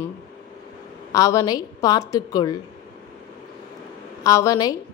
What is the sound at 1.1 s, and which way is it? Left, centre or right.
A woman's voice, centre.